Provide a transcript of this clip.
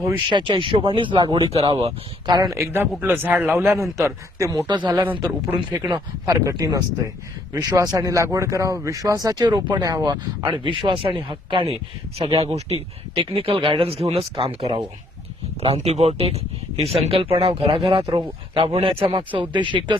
भविष्याच्या हिशोबानेच लागवडी करावं, कारण एकदा कुठलं झाड लावल्यानंतर ते मोठं झाल्यानंतर उपडून फेकणं फार कठीण असतंय. विश्वासाने लागवड करावं, विश्वासाचे रोपण यावं आणि विश्वासाने, हक्काने सगळ्या गोष्टी टेक्निकल गायडन्स घेऊनच काम करावं. क्रांती बायोटेक ही संकल्पना घराघरात राबवण्याचा मागचा उद्देश एकच.